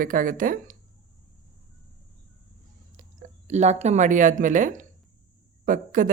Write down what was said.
ಬೇಕಾಗುತ್ತೆ. ಲಾಕ್ನ ಮಾಡಿ ಆದಮೇಲೆ ಪಕ್ಕದ.